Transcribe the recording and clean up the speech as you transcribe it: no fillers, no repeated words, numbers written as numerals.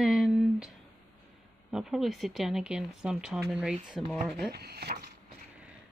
And I'll probably sit down again sometime and read some more of it.